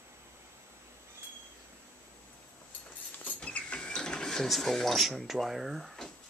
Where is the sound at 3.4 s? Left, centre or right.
Left; by 4.9 s centre.